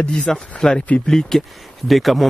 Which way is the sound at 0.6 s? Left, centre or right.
Centre.